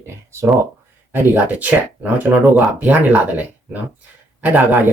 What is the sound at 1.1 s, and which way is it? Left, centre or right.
Speech, right.